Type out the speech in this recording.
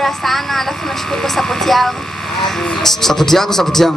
Sana, alafu nashukuru kwa support yangu. Support yako, support yangu.